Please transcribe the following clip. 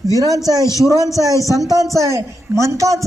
वीरांचा आहे, शूरांचा आहे, संतांचा आहे, महंतांचा.